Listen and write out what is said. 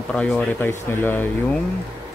Prioritize nila yung